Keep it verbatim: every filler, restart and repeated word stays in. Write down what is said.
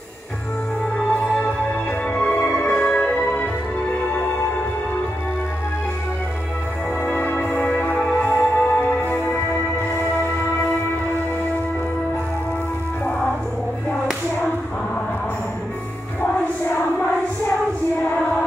花朵飘江海，幻想满香江。